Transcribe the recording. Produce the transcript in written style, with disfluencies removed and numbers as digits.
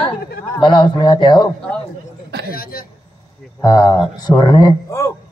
भला उसमें आते हो. हा, सोरने.